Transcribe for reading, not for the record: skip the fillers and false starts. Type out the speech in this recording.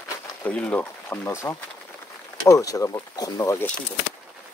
또 일로 건너서, 제가 뭐 건너가기가 힘드네.